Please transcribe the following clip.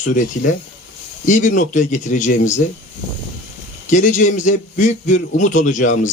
Suretiyle iyi bir noktaya getireceğimizi, geleceğimize büyük bir umut olacağımızı.